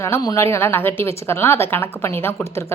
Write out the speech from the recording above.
முன்னாடி நல்லா நகட்டி வச்சுக்கலாம். அதை கணக்கு பண்ணி தான் கொடுத்துருக்குறேன்.